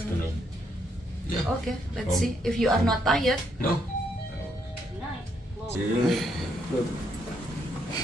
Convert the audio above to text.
Yeah. Okay, let's see if you are not tired. No. Yeah. Good.